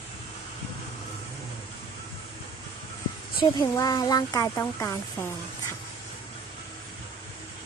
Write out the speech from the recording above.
ชื่อเพลงว่าร่างกายต้องการแฟนค่ะ